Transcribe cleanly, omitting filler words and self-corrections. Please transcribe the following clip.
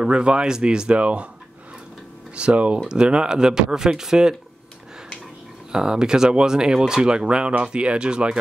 Revise these though. So they're not the perfect fit because I wasn't able to like round off the edges like